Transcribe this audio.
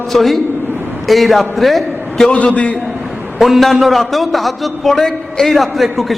সহি। এই রাত্রে কেউ যদি অন্যান্য রাতেও তাহাজ্জুদ পড়ে, এই রাত্রে একটু।